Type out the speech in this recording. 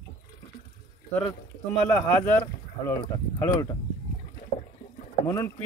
तर तुम्हाला हा जर हळूहळू टाक, हळूहळू टाक म्हणून.